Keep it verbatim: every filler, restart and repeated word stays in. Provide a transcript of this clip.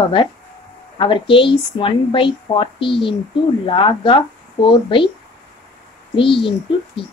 Power our k is one by forty into log of four by three into t.